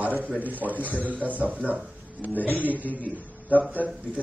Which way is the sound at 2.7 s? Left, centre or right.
Right.